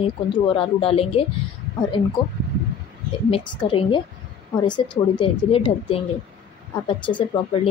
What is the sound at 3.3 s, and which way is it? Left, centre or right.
Speech, left.